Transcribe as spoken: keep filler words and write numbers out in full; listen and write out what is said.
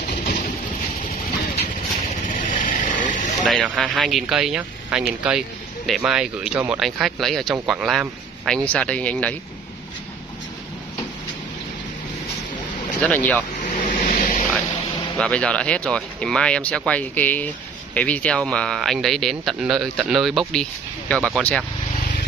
Đây là hai nghìn cây nhá, hai nghìn cây để mai gửi cho một anh khách lấy ở trong Quảng Nam, anh ra đây anh lấy. Rất là nhiều. Đấy. Và bây giờ đã hết rồi, thì mai em sẽ quay cái cái video mà anh đấy đến tận nơi tận nơi bốc đi cho bà con xem.